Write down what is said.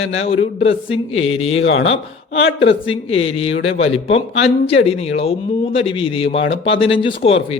തന്നെ ഒരു dressing area കാണാം. ആ ഡ്രസ്സിംഗ് ഏരിയയുടെ വലിപ്പം 5 അടി നീളവും 3 അടി വീതിയുമാണ്. 15 സ്ക്വയർ ഫീറ്റ്.